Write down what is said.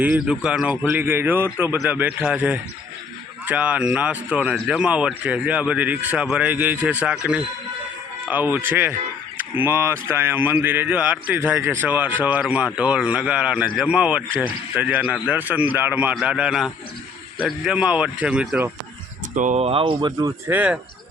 એ દુકાનો ખુલી ગઈ, જો તો બધા બેઠા છે, ચા નાસ્તો ને જમાવટ છે. જ્યાં બધી રિક્ષા ભરાઈ ગઈ છે શાકની. આવું છે મસ્ત. અહીંયા મંદિરે જો આરતી થાય છે સવાર સવારમાં, ઢોલ નગારા ને જમાવટ છે. ધજાના દર્શન દાળમાં દાદાના, એટલે જમાવટ છે મિત્રો. તો આવું બધું છે.